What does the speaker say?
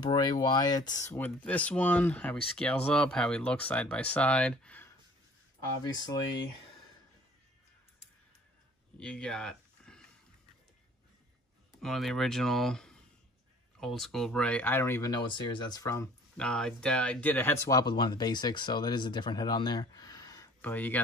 Bray Wyatt with this one, how he scales up, how he looks side by side. Obviously, you got one of the original old school Bray. I don't even know what series that's from. I did a head swap with one of the basics, so that is a different head on there. But you got